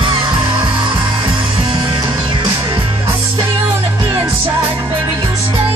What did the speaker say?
I stay on the inside, baby, you stay.